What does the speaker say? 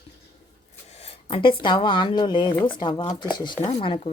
అంటే స్టవ్ ఆన్లో లేదు, స్టవ్ ఆఫ్ చేసేసిన. మనకు.